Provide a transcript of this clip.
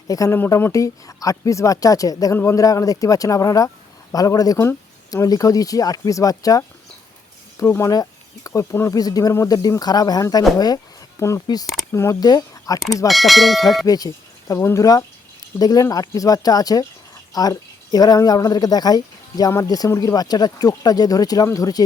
এখানে মোটামুটি 8 পিস বাচ্চা আছে। দেখুন বন্ধুরা, এখানে দেখতে পাচ্ছেন আপনারা, ভালো করে দেখুন, আমি লিখেও দিয়েছি 8 পিস বাচ্চা। পুরো মানে ওই 15 পিস ডিমের মধ্যে ডিম খারাপ হ্যান ত্যান হয়ে 15 পিস মধ্যে 8 পিস বাচ্চা পুরো আমি ফ্যাট পেয়েছি। তা বন্ধুরা দেখলেন 8 পিস বাচ্চা আছে। আর এবারে আমি আপনাদেরকে দেখাই যে আমার দেশি মুরগির বাচ্চাটার চোখটা যে ধরেছিলাম, ধরেছি।